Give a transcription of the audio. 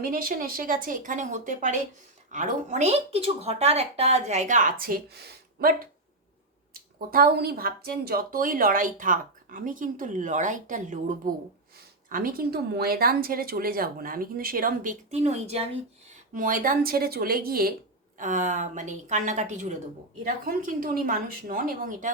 Combination এসে গেছে, এখানে হতে পারে আরও অনেক কিছু ঘটার একটা জায়গা আছে। বাট কোথাও উনি ভাবছেন যতই লড়াই থাক, আমি কিন্তু লড়াইটা লড়বো, আমি কিন্তু ময়দান ছেড়ে চলে যাব না, আমি কিন্তু সেরম ব্যক্তি নই যে আমি ময়দান ছেড়ে চলে গিয়ে মানে কান্নাকাটি জুড়ে দেবো, এরকম কিন্তু উনি মানুষ নন। এবং এটা